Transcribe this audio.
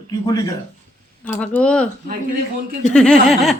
তুই গুলি খা। বাবা গো। ভাইকে বোনকে।